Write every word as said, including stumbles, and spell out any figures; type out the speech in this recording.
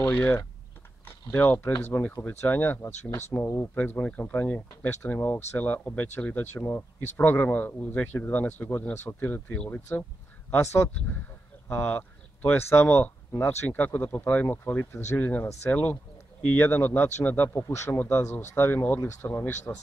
Ovo je deo predizbornih obećanja, znači mi smo u predizbornoj kampanji meštanima ovog sela obećali da ćemo iz programa u dve hiljade dvanaestoj godini asfaltirati ulicu, asfalt, a to je samo način kako da popravimo kvalitet življenja na selu i jedan od načina da pokušamo da zaustavimo odliv stanovništva.